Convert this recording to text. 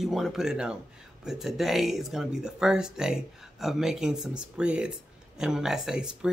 You want to put it on. But today is going to be the first day of making some spreads. And when I say spreads,